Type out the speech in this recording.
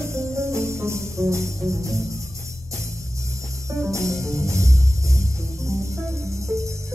(no speech)